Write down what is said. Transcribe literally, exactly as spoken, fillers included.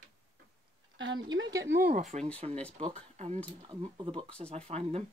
Um, you may get more offerings from this book and um, other books as I find them.